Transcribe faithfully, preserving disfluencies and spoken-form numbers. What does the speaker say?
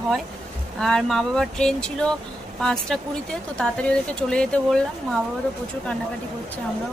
হয়। আর মা বাবার ট্রেন ছিল পাঁচটা কুড়িতে, তো তাড়াতাড়ি ওদেরকে চলে যেতে বললাম। মা বাবা তো প্রচুর কান্নাকাটি করছে, আমরাও।